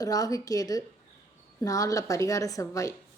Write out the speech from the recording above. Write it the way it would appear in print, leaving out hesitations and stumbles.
ராகு கேது, 4ல் பரிகார செவ்வாய்.